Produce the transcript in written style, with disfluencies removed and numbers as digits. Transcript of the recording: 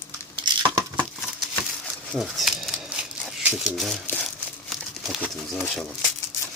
Evet. Şu şekilde paketimizi açalım.